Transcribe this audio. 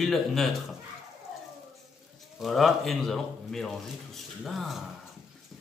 Neutre. Voilà, et nous allons mélanger tout cela.